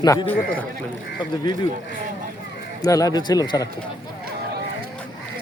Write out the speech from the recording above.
না। ভিডিও করতেছে সব ভিডিও। না, লাইভে ছিলাম সারাক্ষণ।